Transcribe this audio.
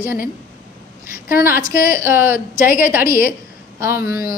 জানেন? কেননা আজকে জায়গায় দাঁড়িয়ে।